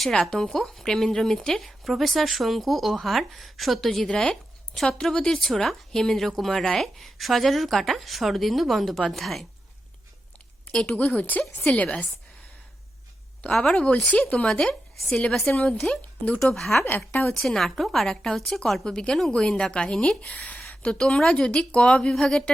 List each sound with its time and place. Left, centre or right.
0.0 s a woman's voice: centre
10.7 s a woman's voice: centre
10.9 s speech: left
13.5 s a woman's voice: centre
13.7 s a woman's voice: centre
16.6 s a woman's voice: centre
17.1 s speech: left
17.3 s a woman's voice: centre